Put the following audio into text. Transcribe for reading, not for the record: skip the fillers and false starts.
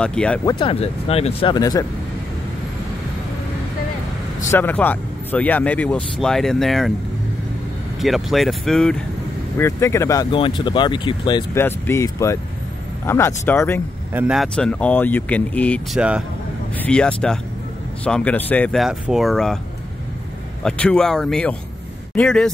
Lucky. What time is it? It's not even 7, is it? 7. 7 o'clock. So yeah, maybe we'll slide in there and get a plate of food. We were thinking about going to the barbecue place, Best Beef, but I'm not starving, and that's an all-you-can-eat fiesta. So I'm going to save that for a 2-hour meal. Here it is.